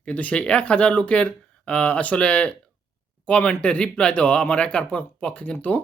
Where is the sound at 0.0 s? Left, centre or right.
Left.